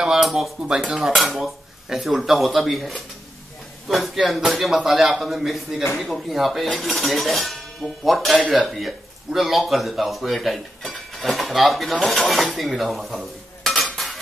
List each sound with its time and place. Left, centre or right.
0.0 s speech: centre
3.9 s speech: centre